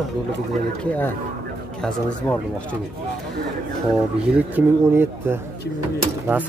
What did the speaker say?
Yo'lni bildiraylikki, ha, gazimiz bor demoqchi edik. Xo'p, yili 2017.